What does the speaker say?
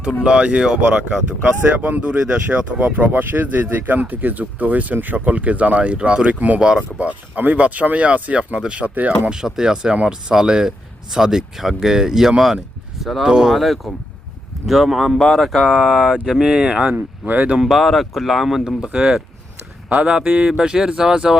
রহমতুল্লাহি ওবারাকাতু। কাছে এবং দূরে, দেশে অথবা প্রবাসে যে যেখান থেকে যুক্ত হয়েছেন সকলকে জানাই আন্তরিক মোবারকবাদ। আমি বাদশা মিয়া আছি আপনাদের সাথে, আমার সাথে আছে আমার সালে সাদিক হাগে ইয়ামানি। السلام عليكم، جمعة مباركة جميعا وعيد مبارك، كل عام وأنتم بخير. هذا في بشير سوا سوا.